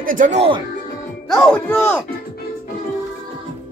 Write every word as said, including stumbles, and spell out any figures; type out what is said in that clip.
It's annoying. No, it's not.